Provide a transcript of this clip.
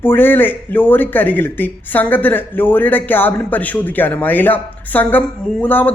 പുഴയിലെ ലോറിക്കരികിലെത്തി. സംഘത്തിന് ലോറിയുടെ ക്യാബിൻ പരിശോധിക്കാനുമായില്ല. സംഘം മൂന്നാമത്.